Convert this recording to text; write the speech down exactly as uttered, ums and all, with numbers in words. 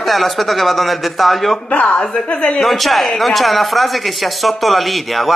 Aspetta che vado nel dettaglio. Basta, cosa gli Non c'è, non c'è una frase che sia sotto la linea, guarda.